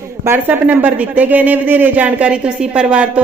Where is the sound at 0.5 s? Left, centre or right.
Right.